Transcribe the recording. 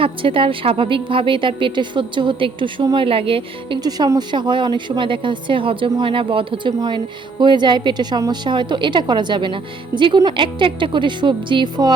খাচ্ছে তার স্বাভাবিকভাবেই তার পেটে সহ্য হতে একটু সময় লাগে, একটু সমস্যা হয়, অনেক সময় দেখা যাচ্ছে হজম হয় না, বদহজম হয়ে যায়, পেটে সমস্যা হয়। তো এটা করা যাবে না। যে কোনো একটা একটা করে সবজি, ফল।